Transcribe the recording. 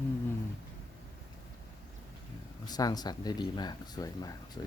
สร้างสรรค์ได้ดีมาก สวยมากสวย